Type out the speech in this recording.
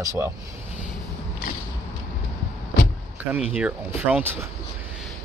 As well. Coming here on front,